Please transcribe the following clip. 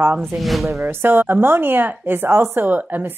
Problems in your liver. So ammonia is also a